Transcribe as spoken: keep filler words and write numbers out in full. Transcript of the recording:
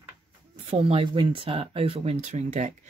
for my winter overwintering deck.